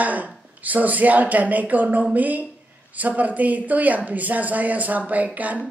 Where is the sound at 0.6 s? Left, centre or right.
Right.